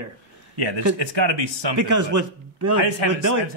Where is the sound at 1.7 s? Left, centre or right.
Right.